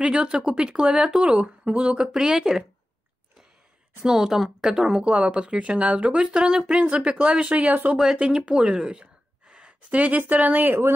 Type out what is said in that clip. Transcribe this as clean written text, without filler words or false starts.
Придется купить клавиатуру, буду как приятель с ноутом, к которому клава подключена. А с другой стороны, в принципе, клавишей я особо этой не пользуюсь. С третьей стороны, вы